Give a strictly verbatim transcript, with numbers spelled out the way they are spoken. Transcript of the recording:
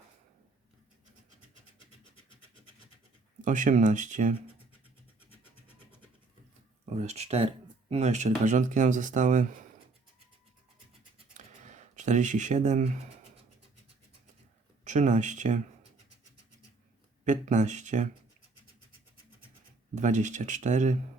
osiemnaście oraz cztery. No jeszcze dwa rządki nam zostały. czterdzieści siedem, trzynaście, piętnaście, dwadzieścia cztery.